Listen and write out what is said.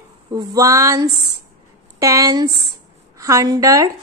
Ones, tens, hundred.